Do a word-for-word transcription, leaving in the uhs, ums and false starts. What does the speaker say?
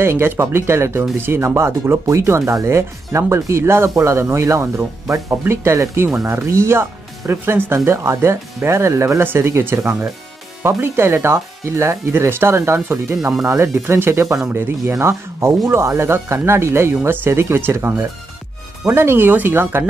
எங்கேயாச்சும் public toilet வந்துச்சு, நம்ம அதுக்குள்ளே போயிட்டு வந்தாலே நம்மளுக்கு இல்லாத பொல்லாத நோயெல்லாம் வந்துடும். பட் பப்ளிக் டாய்லெட்க்கு இவங்க நிறையா ப்ரிஃபரன்ஸ் தந்து அதை வேறு லெவலில் செதுக்கி வச்சுருக்காங்க. பப்ளிக் டாய்லெட்டா இல்லை இது ரெஸ்டாரண்ட்டான்னு சொல்லிட்டு நம்மளால் டிஃப்ரென்ஷியேட்டே பண்ண முடியாது. ஏன்னா அவ்வளோ அழகாக கண்ணாடியில் இவங்க செதுக்கி வச்சுருக்காங்க. ஒன்றா நீங்கள் யோசிக்கலாம், கண்ணாடி.